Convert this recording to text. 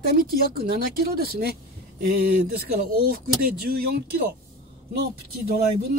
片道約7キロですね。ですから往復で14キロのプチドライブに